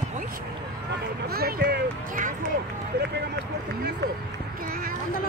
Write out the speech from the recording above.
Vamos, más fuerte, hijo. Usted le pega más fuerte que eso.